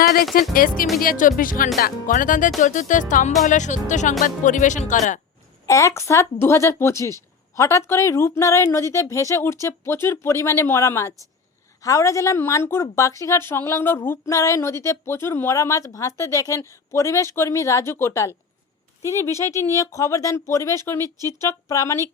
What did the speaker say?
আপনারা দেখছেন SK media 24 ঘন্টা। গণতন্ত্রের চতুর্থ স্তম্ভ হলো সত্য সংবাদ পরিবেশন করা। 1/7/2025 হঠাৎ করেই রূপনারায়ণ নদীতে ভেসে উঠছে প্রচুর পরিমাণে মরা মাছ। হাওড়া জেলার মানকুর বাক্সিঘাট সংলগ্ন রূপনারায়ণ নদীতে প্রচুর মরা মাছ ভাসতে দেখেন পরিবেশকর্মী রাজু কোটাল। তিনি বিষয়টি নিয়ে খবর দেন পরিবেশকর্মী চিত্রক প্রামাণিক।